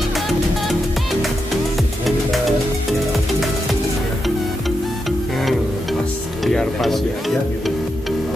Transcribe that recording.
Biasanya kita pas Biar pas ya. Aja gitu.